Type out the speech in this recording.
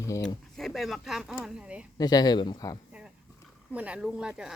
แฮง ใช้ใบมะขามอ่อนให้เด้ ไม่ใช่เฮ้ยใบมะขาม มื้อน่ะลุงเราจะ